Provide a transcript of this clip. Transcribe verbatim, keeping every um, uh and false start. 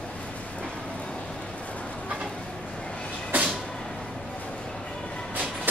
(no speech)